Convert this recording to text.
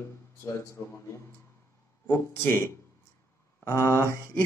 Choice Romania. Okay. If